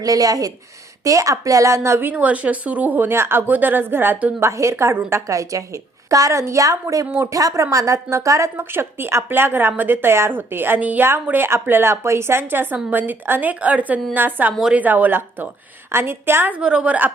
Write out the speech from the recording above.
पडलेले आहेत ते आपल्याला नवीन वर्ष सुरू होण्या अगोदरच घरातून बाहेर काढून टाकायचे आहेत, कारण यामुळे मोठ्या प्रमाणात नकारात्मक शक्ती आपल्या घरामध्ये तयार होते आणि यामुळे आपल्याला पैशांच्या संबंधित अनेक अडचणींना सामोरे जावं लागतं. आणि त्याचबरोबर.